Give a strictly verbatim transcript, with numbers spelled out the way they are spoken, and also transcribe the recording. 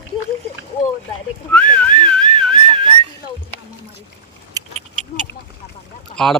ఓ దగ్గర ఫీల్ అవుతుందమ్మా మరి. అమ్మ, అమ్మ, నా బంగారు. ఆడ.